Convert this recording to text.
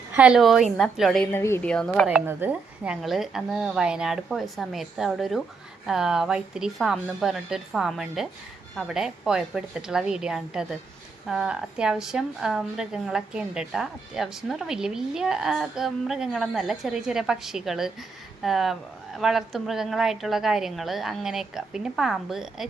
Hello, ഇന്ന് upload ചെയ്യുന്ന video എന്ന് പറയുന്നത് ഞങ്ങൾ അന്ന് വയനാട് പോയ സമയത്ത് അവിടെ ഒരു വൈത്തിരി ഫാം എന്ന് പറഞ്ഞിട്ടൊരു ഫാമുണ്ട്. അവിടെ പോയപ്പോൾ എടുത്തിട്ടുള്ള വീഡിയോ ആണ് കേട്ടത്. അത്യാവശ്യം മൃഗങ്ങളൊക്കെ ഉണ്ട് കേട്ടോ. അത്യാവശ്യം എന്ന് പറഞ്ഞാൽ വലിയ വലിയ മൃഗങ്ങളൊന്നുമല്ല, ചെറിയ ചെറിയ പക്ഷികൾ, വളർത്തു മൃഗങ്ങളായിട്ടുള്ള കാര്യങ്ങൾ അങ്ങനെയൊക്കെ. പിന്നെ പാമ്പ്.